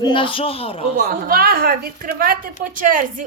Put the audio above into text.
На що гаразд? Увага! Увага! Відкривати по черзі.